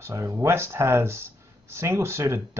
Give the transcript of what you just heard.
So West has single suited.